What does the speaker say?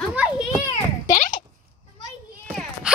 I'm right here. Did it? I'm right here.